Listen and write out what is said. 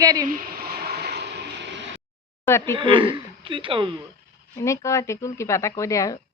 দিম। টিকুল। কি ক'ম মই? এনেই কয় টিকুল, কিবা এটা কৈ দে আৰু।